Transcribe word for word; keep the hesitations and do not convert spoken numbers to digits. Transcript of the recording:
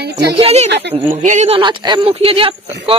मुखिया जी मुखिया जी दोनों मुखिया जी आपको।